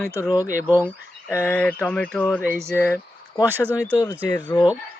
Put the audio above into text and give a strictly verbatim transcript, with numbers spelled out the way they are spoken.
রোগ এবং টমেটোর এই যে কুয়াশাজনিত যে রোগ।